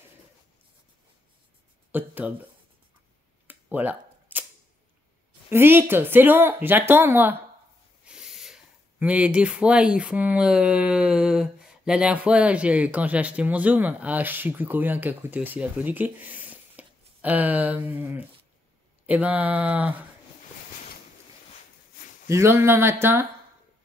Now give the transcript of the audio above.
Hot Tub. Voilà. Vite, c'est long, j'attends moi. Mais des fois, ils font... La dernière fois, quand j'ai acheté mon Zoom, ah, je sais plus combien qu'a coûté aussi la peau du cul. Et ben, le lendemain matin,